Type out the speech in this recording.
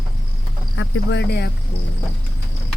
Happy birthday आपको.